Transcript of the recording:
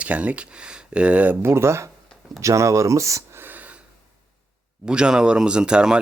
İletkenlik. Burada canavarımız, bu canavarımızın termal